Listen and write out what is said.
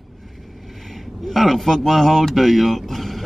I done fucked my whole day up.